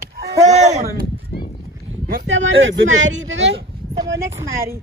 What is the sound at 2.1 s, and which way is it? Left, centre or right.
Speech, right.